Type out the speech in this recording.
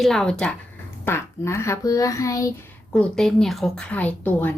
เราจะตัดนะคะ เพื่อให้กลูเตนเนี่ยเขาคลายตัว